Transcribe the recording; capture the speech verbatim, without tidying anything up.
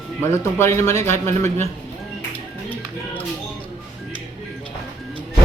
Malutong pa rin naman eh kahit malamig na.